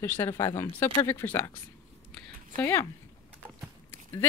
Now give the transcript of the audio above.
There's a set of 5 of them. So perfect for socks. So yeah.